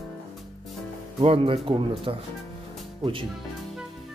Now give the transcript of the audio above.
Ванная комната очень.